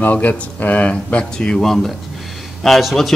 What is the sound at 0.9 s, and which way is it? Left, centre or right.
Speech, centre.